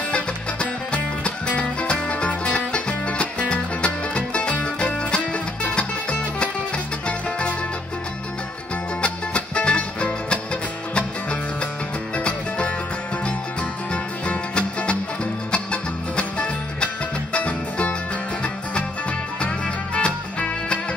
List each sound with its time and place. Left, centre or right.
0.1 s music: left
9.0 s music: left